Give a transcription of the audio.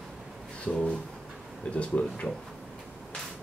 So I just put a drop.